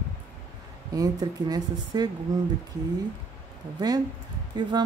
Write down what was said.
Entra aqui nessa segunda aqui, tá vendo? E vamos.